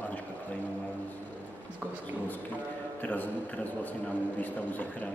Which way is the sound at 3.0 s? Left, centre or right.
Centre.